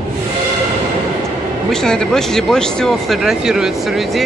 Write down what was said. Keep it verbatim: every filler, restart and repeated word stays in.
Обычно на этой площади больше всего фотографируются людей.